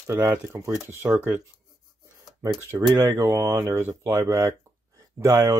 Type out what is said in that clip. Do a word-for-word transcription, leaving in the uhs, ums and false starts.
for that to complete the circuit. Makes the relay go on. There is a flyback diode.